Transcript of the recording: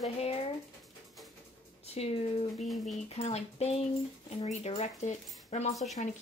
The hair to be the kind of like bang and redirect it, but I'm also trying to